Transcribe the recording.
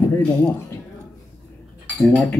Prayed a lot. And I